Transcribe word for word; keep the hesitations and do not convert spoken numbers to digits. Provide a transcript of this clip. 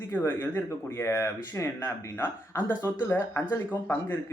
எழுதியிருக்கக்கூடிய விஷயம் என்ன அப்படின்னா, அந்த சொத்துல அஞ்சலிக்கும் பங்கு இருக்கு.